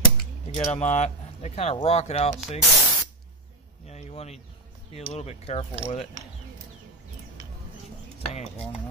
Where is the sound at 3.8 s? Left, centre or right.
Left.